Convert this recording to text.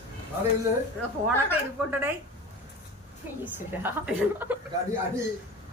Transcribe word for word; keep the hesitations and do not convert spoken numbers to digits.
അവിടെ ഇല്ലേ? ഫോണൊക്കെ ഇരിപ്പുണ്ടടേ. അടി അടി.